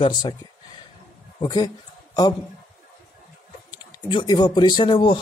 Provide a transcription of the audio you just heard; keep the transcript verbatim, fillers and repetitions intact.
कर सके। ओके, अब जो इवापोरेशन है वो।